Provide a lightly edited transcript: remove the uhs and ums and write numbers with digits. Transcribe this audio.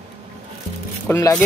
कुल मिला के।